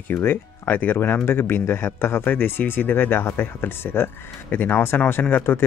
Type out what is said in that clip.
කිව්වේ. අයිතිකරුගේ නම්බර් එක 077 222 17 41. ඉතින් අවසාන වශයෙන් ගත්තොත්.